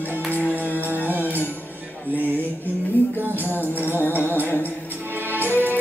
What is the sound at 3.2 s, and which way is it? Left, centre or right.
Music, right.